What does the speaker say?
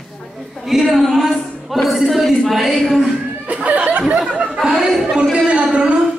Mira nomás, ahora sí estoy dispareja. Ay, ¿por qué me la tronó?